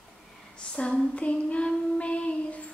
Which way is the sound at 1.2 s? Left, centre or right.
Left.